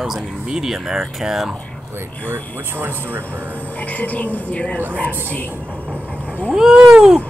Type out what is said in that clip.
That was a medium air can. Wait, which one's the Ripper? Exiting zero gravity. Woo!